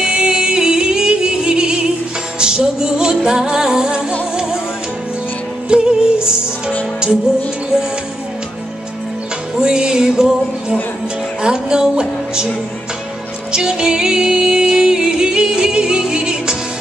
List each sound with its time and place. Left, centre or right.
0.0 s music: centre
5.7 s music: centre
9.6 s music: centre
13.5 s music: centre